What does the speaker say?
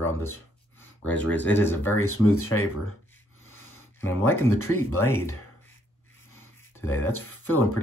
On this razor is it is a very smooth shaver, and I'm liking the Treet blade today. That's feeling pretty.